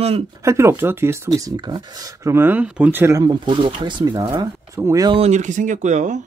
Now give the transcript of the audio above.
할 필요 없죠. 뒤에 스톡이 있으니까. 그러면 본체를 한번 보도록 하겠습니다. 송 외형은 이렇게 생겼고요.